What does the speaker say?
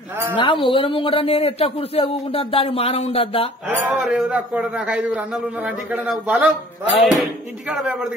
నా మొగలు ముంగట నేను ఎట్లా కుర్చీ కూకుంటా, దానికి మానం ఉండద్దా? రేవు కూడా నాకు 5 అన్నలు ఉన్నారంటే ఇక్కడ నాకు బలం, ఇంటికాడ భయపడుతుంది.